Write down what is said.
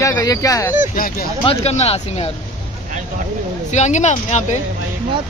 क्या ये क्या है? क्या मत करना आसिम यार। शिवांगी मैम यहाँ पे। मत।